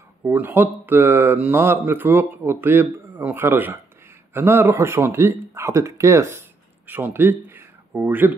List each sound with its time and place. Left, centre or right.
0.3 s speech: right
6.9 s speech: right